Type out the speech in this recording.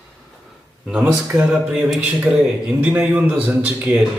ನಮಸ್ಕಾರ ಪ್ರಿಯ ವೀಕ್ಷಕರೇ, ಇಂದಿನ ಈ ಒಂದು ಸಂಚಿಕೆಯಲ್ಲಿ.